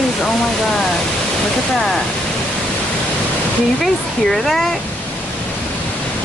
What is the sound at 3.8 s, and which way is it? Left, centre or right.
Speech, centre.